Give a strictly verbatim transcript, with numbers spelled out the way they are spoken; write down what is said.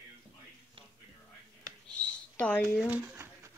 Style.